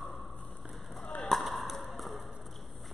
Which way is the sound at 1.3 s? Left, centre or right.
Centre.